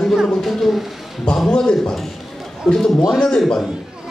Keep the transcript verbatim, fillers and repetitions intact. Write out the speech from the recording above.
আমি বললাম ওটা তো বাবুয়াদের বাড়ি, ওটা তো ময়নাদের বাড়ি।